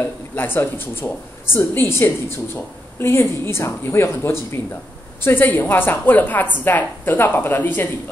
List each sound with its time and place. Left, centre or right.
0.0 s a woman's voice: left